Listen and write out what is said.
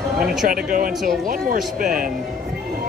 I'm gonna try to go into one more spin.